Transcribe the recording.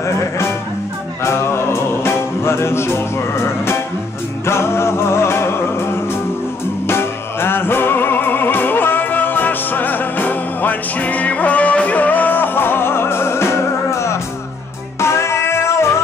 Now that it's over and done, and who learned a lesson when she broke your heart? I